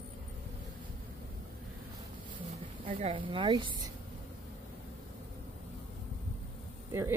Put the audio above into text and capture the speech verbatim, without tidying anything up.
I got a nice, there